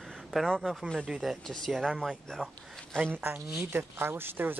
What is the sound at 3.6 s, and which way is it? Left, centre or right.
Speech, right.